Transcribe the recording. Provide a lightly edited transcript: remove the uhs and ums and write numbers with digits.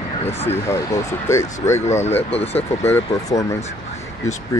Let's see how it goes. It takes regular lead, but except for better performance, use